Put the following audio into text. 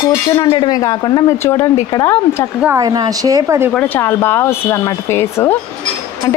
కూర్చొని ఉండడమే కాకుండా మీరు చూడండి ఇక్కడ చక్కగా ఆయన షేప్ అది కూడా చాలా బాగా వస్తుంది అనమాట ఫేస్. అంటే.